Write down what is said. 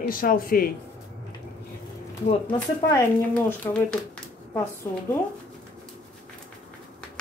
И шалфей. Вот, насыпаем немножко в эту посуду.